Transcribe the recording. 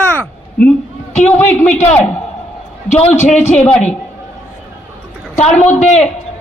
Cubic metre জল ছেড়েছে এবারে। তার মধ্যে